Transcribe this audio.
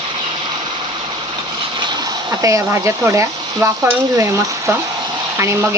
आता या भाज्या थोड्या वाफाळून घेऊया मस्त आणि मग.